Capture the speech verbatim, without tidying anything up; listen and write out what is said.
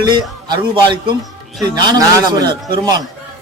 அருள்பாலிக்கும் ஸ்ரீ ஞானமுனீஸ்வரர் பெருமான்.